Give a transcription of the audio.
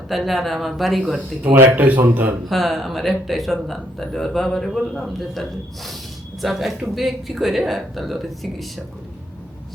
তাহলে আর আমার বাড়ি ঘর থেকে। তোমার একটাই সন্তান? হ্যাঁ, আমার একটাই সন্তান। তাহলে ওর বাবারে বললাম যে তাহলে যাক একটু বিক্রি করে তাহলে ওর চিকিৎসা করি।